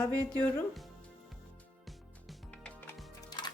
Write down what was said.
İlave ediyorum.